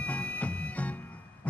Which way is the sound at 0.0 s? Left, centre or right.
Left.